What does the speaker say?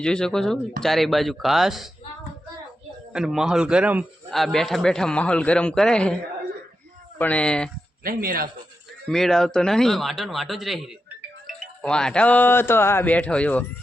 જોઈ શકો છો, ચારે બાજુ ઘાસ અને માહોલ ગરમ. આ બેઠા બેઠા માહોલ ગરમ કરે છે, પણ એ નહીં મેળ આવતો. મેળ આવતો નહીં. વાંટો ને વાંટો જ રહી રે. વાંઢો તો આ બેઠો જો.